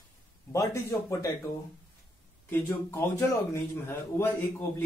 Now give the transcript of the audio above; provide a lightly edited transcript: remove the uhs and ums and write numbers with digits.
Bud disease of potato के जो causal organism है वह एक।